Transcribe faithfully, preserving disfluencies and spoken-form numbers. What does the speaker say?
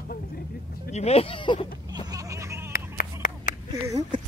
You made.